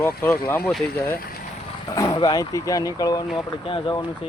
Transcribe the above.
Block થોડોક લાંબો થઈ જાય. હવે અહીંથી ક્યાં નીકળવાનું, આપણે ક્યાં જવાનું છે.